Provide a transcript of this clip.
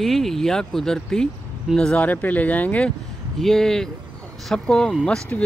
या कुदरती नज़ारे पे ले जाएंगे। ये सबको मस्ट।